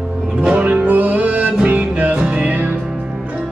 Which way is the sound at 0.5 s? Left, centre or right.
Right.